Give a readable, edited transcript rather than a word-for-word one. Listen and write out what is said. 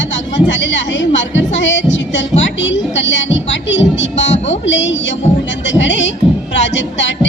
आगमन झालेले आहे. मार्कर्स आहेत शीतल पाटील, कल्याणी पाटील, दीपा बोबले, यमू नंदघडे, प्राजक्ता.